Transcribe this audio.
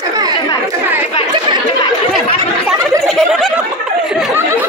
Cepat, cepat, cepat, cepat.